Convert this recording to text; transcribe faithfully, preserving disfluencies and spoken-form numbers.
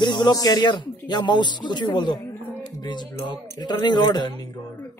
Bridge block carrier या mouse कुछ भी बोल दो। Bridge block returning rod. Turning rod.